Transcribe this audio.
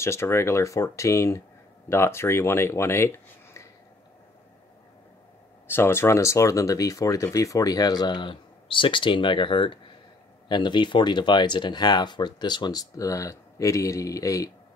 Just a regular 14.31818. So it's running slower than the V40. The V40 has a 16 megahertz, and the V40 divides it in half, where this one's 8088.